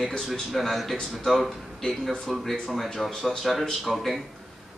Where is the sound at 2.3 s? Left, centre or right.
Centre.